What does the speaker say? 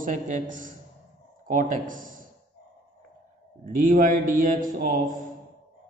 Cosec x cot x, dy dx of.